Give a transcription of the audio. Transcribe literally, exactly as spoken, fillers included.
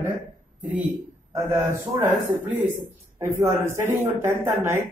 Three. Uh, the students, please, if you are studying in tenth and ninth.